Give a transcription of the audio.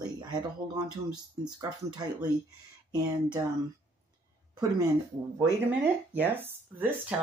I had to hold on to them and scruff them tightly and put them in. Wait a minute. Yes, this towel.